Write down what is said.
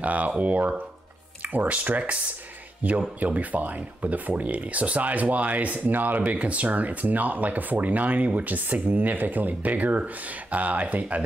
or a Strix, you'll be fine with the 4080. So size-wise, not a big concern. It's not like a 4090, which is significantly bigger. I think